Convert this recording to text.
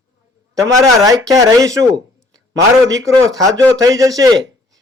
તમારા રાખ્યા રહીશું. મારો દીકરો સાજો થઈ જશે.